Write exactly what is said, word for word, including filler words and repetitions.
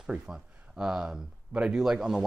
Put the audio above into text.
Pretty fun. Um, but I do like on the